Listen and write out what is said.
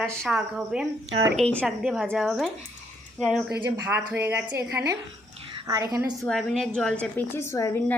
শাক হবে, আর এই শাক দিয়ে ভাজা হবে। যাই হোক, এই যে ভাত হয়ে গেছে এখানে। আর এখানে সয়াবিনের জল চাপিয়েছি, সয়াবিন।